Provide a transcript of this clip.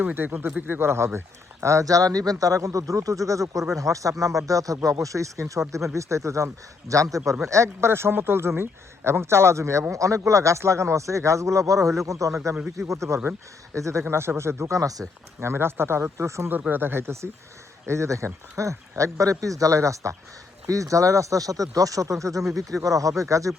জমিটাই কিন্তু বিক্রি করা হবে। যারা নেবেন তারা কিন্তু দ্রুত যোগাযোগ করবেন। হোয়াটসঅ্যাপ নাম্বার দেওয়া থাকবে, অবশ্যই স্ক্রিনশট দিবেন, বিস্তারিত জানতে পারবেন। একবারে সমতল জমি এবং চালা জমি এবং অনেকগুলা গাছ লাগানো আছে। এই গাছগুলো বড় হলেও কিন্তু অনেক দামে বিক্রি করতে পারবেন। এই যে দেখেন আশেপাশে দোকান আছে, আমি রাস্তাটা আরো একটু সুন্দর করে দেখাইতেছি। এই যে দেখেন, হ্যাঁ, একবারে পিচ ঢালাই রাস্তা, পিচ ঢালাই রাস্তার সাথে 10 শতাংশ জমি বিক্রি করা হবে। গাজীপুর।